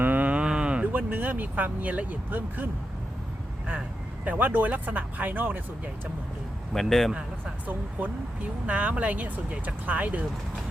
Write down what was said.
หรือว่าเนื้อมีความเนียนละเอียดเพิ่มขึ้น แต่ว่าโดยลักษณะภายนอกเนี่ยส่วนใหญ่จะเหมือนเดิม เหมือนเดิม ลักษณะทรงผลผิวน้ำอะไรเงี้ยส่วนใหญ่จะคล้ายเดิม